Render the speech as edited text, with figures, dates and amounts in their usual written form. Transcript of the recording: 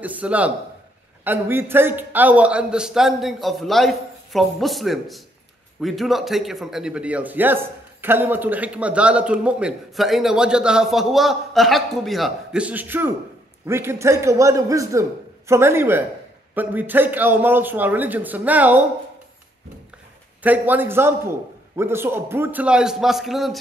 Islam. And we take our understanding of life from Muslims. We do not take it from anybody else. Yes, kalimatul hikmah dalatul mu'min, fa'ina wajadaha fahuwa ahaqqu biha. This is true. We can take a word of wisdom from anywhere, but we take our morals from our religion. So now, take one example with the sort of brutalized masculinity.